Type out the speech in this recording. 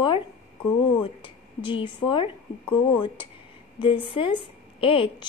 For goat. G for goat. This is H.